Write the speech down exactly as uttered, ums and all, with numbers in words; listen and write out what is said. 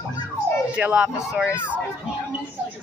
Dilophosaurus.